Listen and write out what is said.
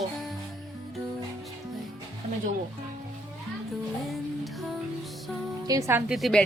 તમે જુઓ કેવી શાંતિથી બેઠી.